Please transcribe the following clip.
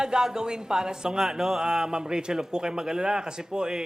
Gagawin para sa Ito nga, no, Ma'am Rachel, huwag po kayo mag-alala kasi po eh,